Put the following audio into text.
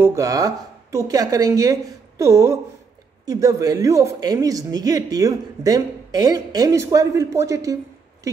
होगा तो क्या करेंगे, तो if the value of m is negative then m square will positive. ठीक।